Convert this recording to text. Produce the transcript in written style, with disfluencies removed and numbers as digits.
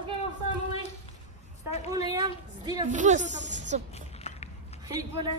Okej, my family. Staj unë jam, s'dina të më shutë. Ik po ne.